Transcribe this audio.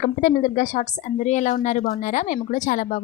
Welcome to Tamil Durga shorts. అందరూ ఎలా ఉన్నారు? బాగున్నారా? మేము కూడా చాలా బాగున్నాం.